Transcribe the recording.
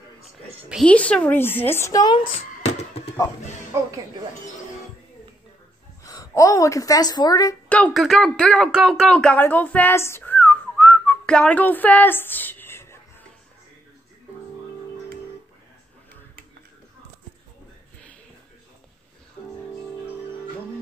Piece of resistance? Oh, I can't do that. Oh, I can fast forward it. Go, go, go, go, go, go, go. Gotta go fast. Gotta go fast.